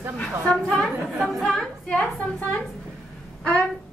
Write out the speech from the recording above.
Sometimes, yeah, sometimes.